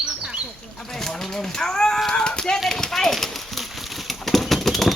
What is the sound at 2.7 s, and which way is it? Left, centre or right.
Clip-clop, centre.